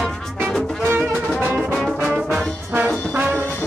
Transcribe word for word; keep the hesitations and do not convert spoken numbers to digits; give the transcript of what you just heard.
(no speech)